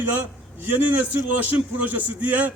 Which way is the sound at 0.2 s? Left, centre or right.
Right.